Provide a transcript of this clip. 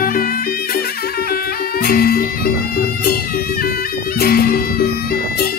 (no speech)